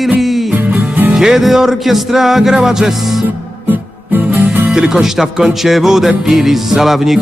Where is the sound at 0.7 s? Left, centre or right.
Right.